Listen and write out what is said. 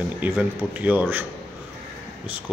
Even put your इसको।